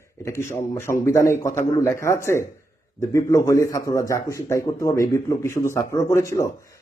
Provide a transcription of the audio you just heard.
এটা কি সংবিধানে এই কথাগুলো লেখা আছে যে বিপ্লব হইলে ছাত্ররা যা খুশি তাই করতে পারবে? এই বিপ্লব কি শুধু ছাত্ররা করেছিল?